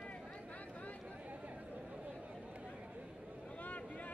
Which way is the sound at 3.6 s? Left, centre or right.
Left.